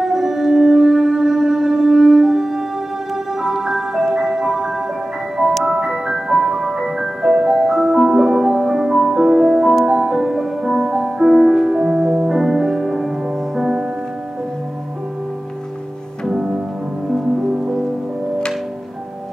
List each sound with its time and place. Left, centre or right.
0.0 s music: centre
3.3 s marimba: centre
5.5 s music: centre
13.6 s music: centre
16.3 s music: centre